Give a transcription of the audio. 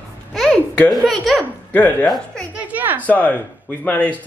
Good? Pretty good. Good, yeah? It's pretty good, yeah. So, we've managed